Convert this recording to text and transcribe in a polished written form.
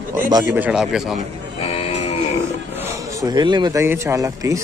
और बाकी बछड़ा आपके सामने। सुहेल ने बताई है 4,30,000।